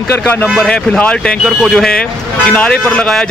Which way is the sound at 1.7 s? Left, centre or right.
Centre.